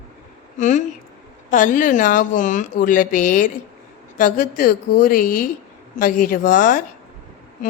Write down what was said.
பல்லு நாவும் உள்ள பேர் பகுத்து கூறி மகிழுவார்.